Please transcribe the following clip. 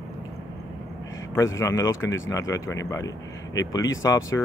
Person under those conditions is not a threat to anybody. A police officer.